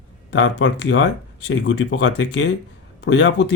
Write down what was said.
তারপর কি হয়, সেই গুটি পোকা থেকে প্রজাপতি।